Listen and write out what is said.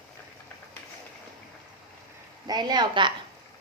ได้แล้วกะ